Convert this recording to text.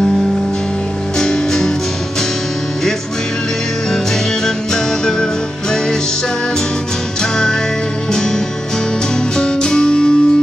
If we lived in another place and time.